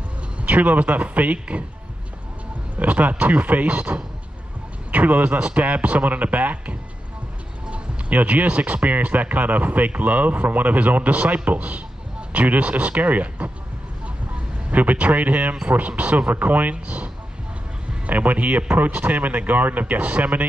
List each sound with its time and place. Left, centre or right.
0.4 s speech: right
2.8 s speech: right
14.0 s vehicle: right
14.8 s speech: right
16.7 s speech: right
18.0 s speech: right